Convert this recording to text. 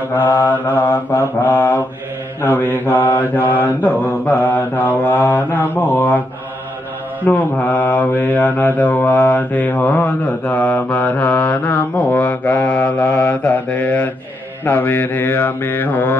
Namokārappabhāvena vigacchantu upaddavā. Namokārānubhāvena suvatthi hotu sabbadā. Namokārassa tejena vidhimhi